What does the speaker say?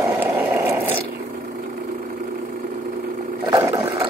(no speech)